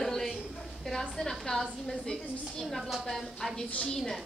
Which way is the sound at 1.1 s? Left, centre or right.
Centre.